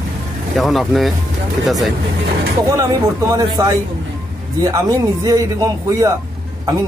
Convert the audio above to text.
এখন আপনি কিতা চাই? তখন আমি বর্তমানে চাই যে আমি নিজে এরকম হইয়া আমি।